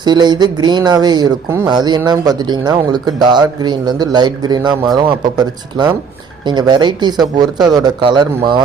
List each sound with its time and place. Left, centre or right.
0.0 s speech: centre